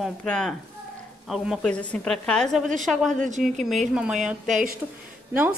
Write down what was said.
Compra alguma coisa assim pra casa. Eu vou deixar guardadinho aqui mesmo, amanhã eu testo. Não.